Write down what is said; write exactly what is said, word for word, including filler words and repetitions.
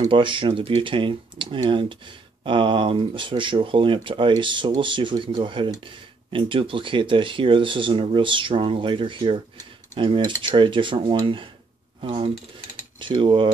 Combustion of the butane, and um, especially holding up to ice. So we'll see if we can go ahead and, and duplicate that here. This isn't a real strong lighter here. I may have to try a different one um, to uh,